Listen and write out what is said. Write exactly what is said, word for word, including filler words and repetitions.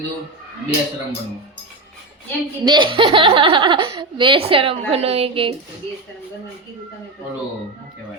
બે શરમ બનવું. બે બે શરમ બનો એ કે. ઓલું શું કહેવાય?